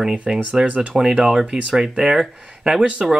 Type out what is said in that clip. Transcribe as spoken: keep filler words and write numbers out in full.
Anything. So there's the twenty dollar piece right there. And I wish the world